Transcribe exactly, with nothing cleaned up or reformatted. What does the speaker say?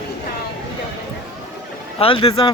Al.